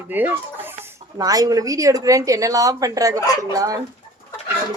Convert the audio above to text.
இது நான் இவங்களை வீடியோ எடுக்கிறேன்ட்டு என்னெல்லாம் பண்றாங்க பார்த்தீங்களா?